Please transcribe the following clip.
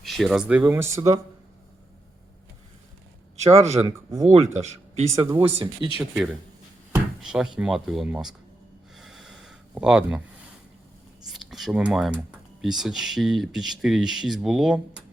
Ще раз дивимось сюди. Charging voltage 58,4. Шах і мат, Ілон Маск. Ладно. Що ми маємо? 56, 54,6 було.